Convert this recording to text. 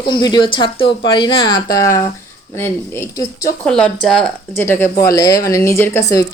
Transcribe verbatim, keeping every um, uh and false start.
এরকম ভিডিও ছাড়তেও পারি না, তা মানে একটু চক্ষু লজ্জা যেটাকে বলে, মানে নিজের কাছেও।